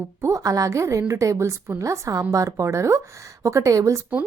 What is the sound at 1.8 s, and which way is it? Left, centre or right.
A woman's voice, right.